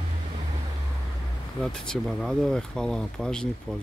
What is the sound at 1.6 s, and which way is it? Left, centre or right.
Speech, centre.